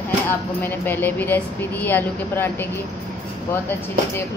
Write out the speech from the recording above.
हैं। आपको मैंने पहले भी रेसिपी दी है आलू के पराठे की, बहुत अच्छी थी, देख।